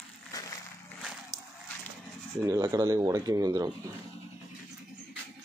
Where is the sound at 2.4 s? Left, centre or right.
Centre.